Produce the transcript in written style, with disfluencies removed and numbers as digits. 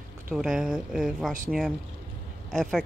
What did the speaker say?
Które właśnie efekt.